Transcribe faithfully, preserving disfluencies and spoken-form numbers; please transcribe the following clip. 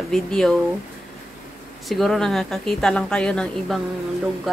Video. Siguro nakakakita lang kayo ng ibang lugar.